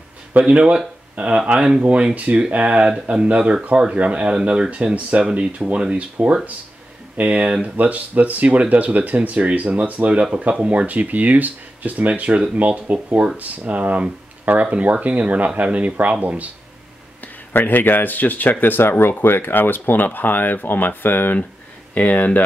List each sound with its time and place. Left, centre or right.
0.3 s speech: right
1.5 s speech: centre
1.8 s speech: right
7.2 s speech: right
12.1 s speech: right
17.5 s speech: left
21.9 s speech: left